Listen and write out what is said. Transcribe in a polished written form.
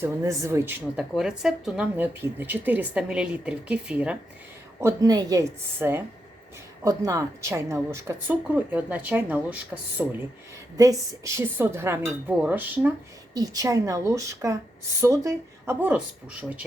Цього незвичного такого рецепту нам необхідно 400 мл кефіра, одне яйце, одна чайна ложка цукру і одна чайна ложка солі, десь 600 грамів борошна і чайна ложка соди або розпушувача.